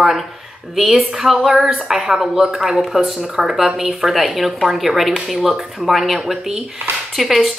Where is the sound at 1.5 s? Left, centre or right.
Right.